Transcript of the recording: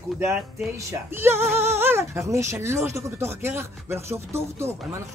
9. יאללה! אנחנו נהיה 3 דקות בתוך הקרח ונחשוב טוב טוב על מה נחשוב.